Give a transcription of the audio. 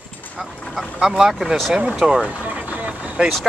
I'm liking this inventory. Hey, Scott.